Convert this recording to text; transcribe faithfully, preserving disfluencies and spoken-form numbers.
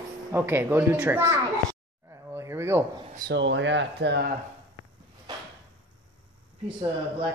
Okay, go do tricks. All right, well, here we go. So I got uh, a piece of black.